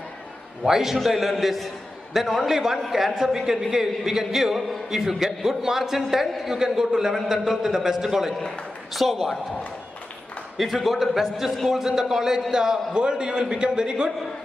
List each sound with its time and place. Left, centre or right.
0.7 s a man's voice: centre
8.4 s a man's voice: centre
10.6 s a man's voice: centre
11.8 s a man's voice: centre